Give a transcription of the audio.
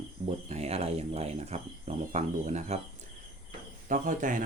บทไหนอะไรอย่างไรนะครับ ลองมาฟังดูกันนะครับ ต้องเข้าใจนะ